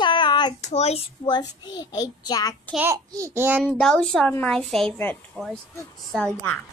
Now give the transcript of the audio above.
Are our toys with a jacket, and those are my favorite toys. So yeah.